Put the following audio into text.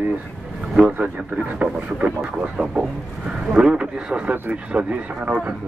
Рейс 21:30 по маршруту Москва-Стамбул. Время пути составит 3 часа 10 минут.